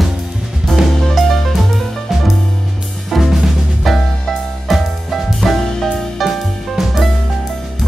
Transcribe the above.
(no speech)